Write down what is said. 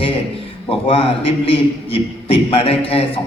ทศ บอกว่ารีบๆหยิบติดมาได้แค่